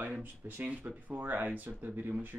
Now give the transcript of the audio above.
Items change, but before I start the video, make sure